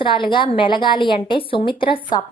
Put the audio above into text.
మెలగాలి అంటే సుమిత్ర.